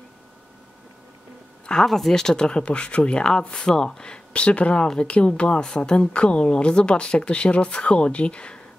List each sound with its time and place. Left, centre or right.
1.8 s speech: centre; by 8.5 s left